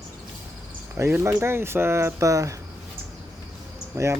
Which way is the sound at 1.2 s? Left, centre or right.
Right.